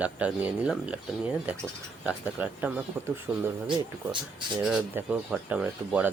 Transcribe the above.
ব্ল্যাকটা নিয়ে নিলাম। ব্ল্যাকটা নিয়ে দেখো রাস্তা কালারটা আমরা কত সুন্দরভাবে একটু এবার দেখো ঘরটা আমরা একটু বড়া।